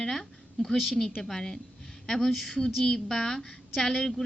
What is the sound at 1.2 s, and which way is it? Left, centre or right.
A woman's voice, centre.